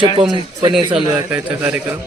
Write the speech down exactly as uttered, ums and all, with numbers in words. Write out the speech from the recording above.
पंपणे चालू आहे काय कार्यक्रम.